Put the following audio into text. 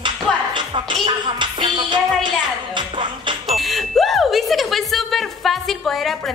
4. Y sigues bailando. ¿Viste que fue súper fácil poder aprender?